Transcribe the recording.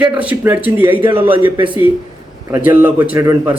Dictatorship నడిచింది 5 ఏళ్లలో అని చెప్పేసి ప్రజల్లోకి వచ్చినటువంటి పరిస్థితి.